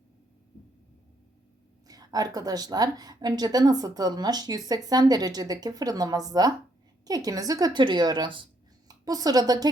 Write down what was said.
Arkadaşlar, önceden ısıtılmış 180 derecedeki fırınımızda kekimizi götürüyoruz. Bu sırada